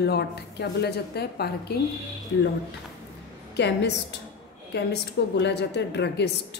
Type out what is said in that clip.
Lot. क्या बोला जाता है? Parking lot. Chemist, chemist को बोला जाता है ड्रगिस्ट।